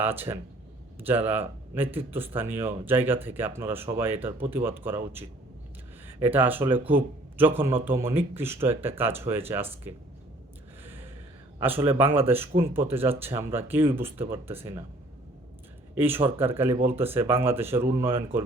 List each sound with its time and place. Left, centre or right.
0.0 s speech: centre
6.1 s a man's voice: centre
11.8 s speech: centre
16.0 s speech: centre